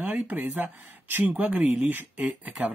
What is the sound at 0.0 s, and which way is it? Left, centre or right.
Speech, right.